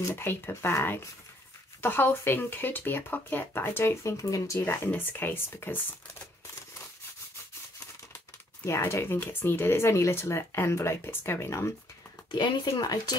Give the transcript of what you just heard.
The paper bag. The whole thing could be a pocket, but I don't think I'm going to do that in this case because, yeah, I don't think it's needed. It's only a little envelope it's going on. The only thing that I do